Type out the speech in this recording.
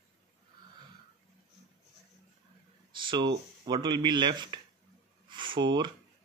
So what will be left? 4.